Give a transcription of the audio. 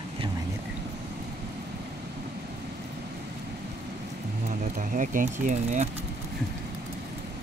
Rang mai ne. Ma da ta he keng si ne.